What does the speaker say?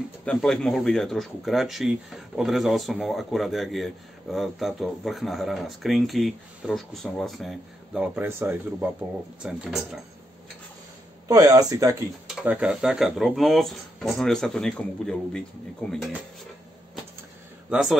Ten plech mohol byť aj trošku kratší, odrezal som ho akurát, jak je táto vrchná hrana skrinky, trošku som vlastne dal presah zhruba pol centimetra. To je asi taká drobnosť, možno, že sa to niekomu bude ľúbiť, niekomu nie. Zase.